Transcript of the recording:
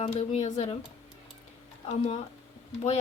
Kazandığımı yazarım. Ama bayağı.